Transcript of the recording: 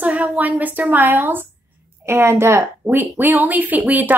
Also have one, Mr. Miles, and we only feed, we